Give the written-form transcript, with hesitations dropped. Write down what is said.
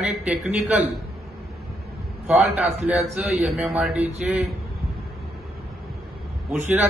Technical fault असल्याचं MMRDAचे उशिरा.